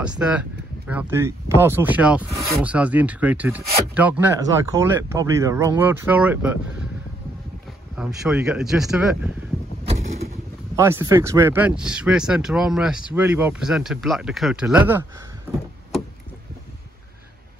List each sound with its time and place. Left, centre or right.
0.0 s speech: centre
8.0 s speech: centre
9.8 s vehicle: centre
10.8 s speech: centre